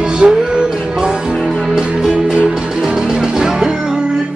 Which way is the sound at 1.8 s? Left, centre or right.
Centre.